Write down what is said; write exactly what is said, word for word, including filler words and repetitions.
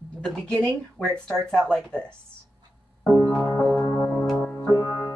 The beginning where it starts out like this.